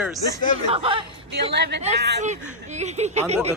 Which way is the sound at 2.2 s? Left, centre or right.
Right.